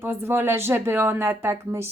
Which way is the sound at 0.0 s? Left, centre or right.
Right.